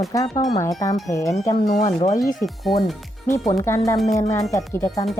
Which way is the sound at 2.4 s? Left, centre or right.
Centre.